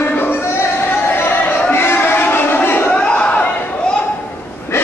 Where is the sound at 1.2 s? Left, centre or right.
Left.